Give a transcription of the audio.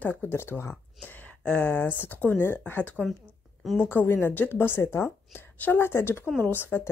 تاكو درتوها. صدقوني حتكون مكونات جد بسيطة. ان شاء الله تعجبكم الوصفة.